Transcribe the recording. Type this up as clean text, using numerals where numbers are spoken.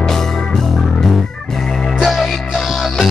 Take a